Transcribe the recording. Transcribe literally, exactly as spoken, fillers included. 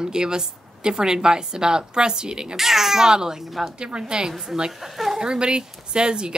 Gave us different advice about breastfeeding, about swaddling, about different things. And like everybody says you